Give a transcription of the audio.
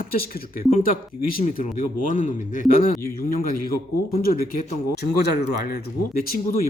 삭제시켜줄게. 그럼 딱 의심이 들어. 내가 뭐 하는 놈인데? 나는 이 6년간 읽었고 손절 이렇게 했던 거 증거 자료로 알려주고 내 친구도 이